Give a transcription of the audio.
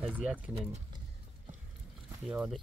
اذیت کنن. یاد.